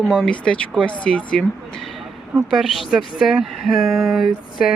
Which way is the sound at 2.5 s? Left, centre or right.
Centre.